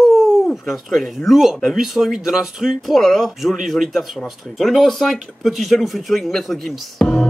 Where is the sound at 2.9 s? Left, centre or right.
Centre.